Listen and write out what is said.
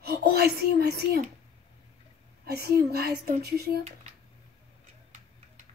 Oh, I see him, I see him. I see him, guys. Don't you see him?